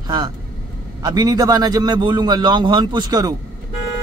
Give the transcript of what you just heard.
हाँ, अभी नहीं दबाना, जब मैं बोलूँगा। Long horn push करो।